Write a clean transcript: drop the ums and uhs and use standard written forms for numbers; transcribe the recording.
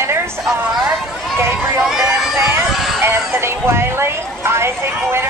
Winners are Gabriel Van Zandt, Anthony Whaley, Isaac Winter.